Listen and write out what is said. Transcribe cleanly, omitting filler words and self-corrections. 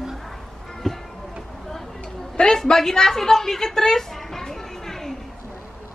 Tris, bagi nasi dong dikit, Tris.